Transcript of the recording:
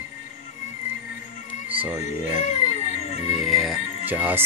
So yeah, just.